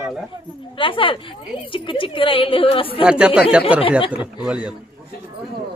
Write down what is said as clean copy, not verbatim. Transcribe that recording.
ప్రసాద్, చిక్కు చిక్కు రైలు వస్తుంది. చెప్తారు, చెప్తారు, చెప్తారు, వాళ్ళు చెప్తారు.